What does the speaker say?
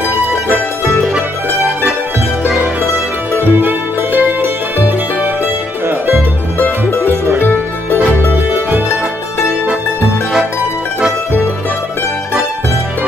Sorry.